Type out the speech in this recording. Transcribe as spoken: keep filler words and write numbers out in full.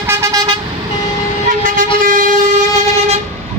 (no speech)